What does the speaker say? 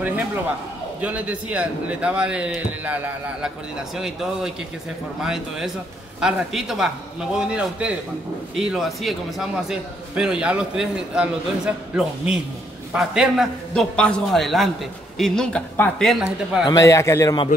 Por ejemplo, va, yo les decía, les daba la coordinación y todo, y que se formaba y todo eso. Al ratito, va, me voy a venir a ustedes, va. Y lo hacía, comenzamos a hacer. Pero ya a los tres, a los dos, lo mismo. Paterna, dos pasos adelante. Y nunca, paterna, gente para No me digas que salieron más brutos.